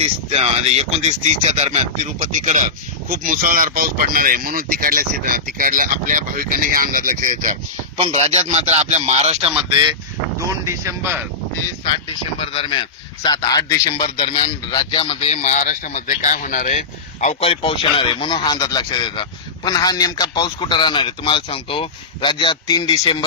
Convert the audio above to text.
29-30च्या दरम्यान तिरुपतीकडं खूप मुसळधार पाऊस पडणार आहे, म्हणून तिकडल्या आपल्या भाविकांनी हे अंदाज लक्षात घ्यायचा. पण राज्यात मात्र आपल्या महाराष्ट्रामध्ये 2 डिसेंबर ते 7 डिसेंबर दरम्यान, 7-8 डिसेंबर दरम्यान राज्यामध्ये, महाराष्ट्रामध्ये काय होणार आहे? अवकाळी पाऊस येणार आहे, म्हणून हा अंदाज लक्षात घ्यायचा. पण हा नेमका पाऊस कुठं राहणार आहे तुम्हाला सांगतो. राज्यात 3 डिसेंबर.